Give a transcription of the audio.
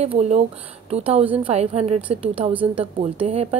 वो लोग 2500 से 2000 तक बोलते हैं, पर।